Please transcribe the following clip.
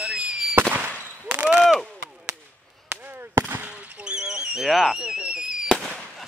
Whoa! There's the word for you. Yeah.